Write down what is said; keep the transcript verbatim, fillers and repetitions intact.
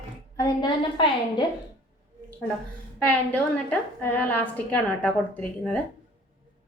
അതിന്റെ തന്നെ പാൻറ് ഉണ്ടോ, പാൻറ് വന്നിട്ട് എലാസ്റ്റിക്കാണ് കേട്ടോ കൊടുത്തിരിക്കുന്നത്.